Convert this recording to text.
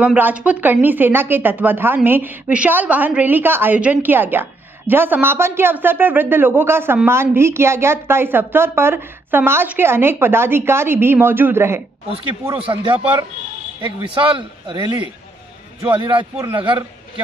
एवं राजपूत करनी सेना के तत्वाधान में विशाल वाहन रैली का आयोजन किया गया, जहां समापन के अवसर पर वृद्ध लोगों का सम्मान भी किया गया तथा इस अवसर पर समाज के अनेक पदाधिकारी भी मौजूद रहे। उसकी पूर्व संध्या पर एक विशाल रैली जो अलीराजपुर नगर के